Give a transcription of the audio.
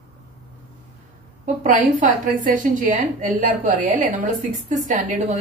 അപ്പൊ prime factorisation ചെയ്യാൻ എല്ലാവർക്കും അറിയാം അല്ലേ? നമ്മൾ 6th standard മുതൽ.